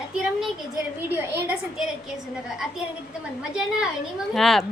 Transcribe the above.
અત્યારે અમને કે જ્યારે વિડીયો એન્ડ હશે ને ત્યારે જ કહેશું, નકર અત્યારે કીધું તમને મજા ના આવે નહીં મમ્મી? હા.